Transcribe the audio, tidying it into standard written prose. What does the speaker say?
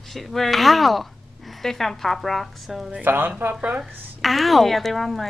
We're Ow. They found Pop Rocks, so they're Found Pop Rocks? Ow. Yeah, they were on my.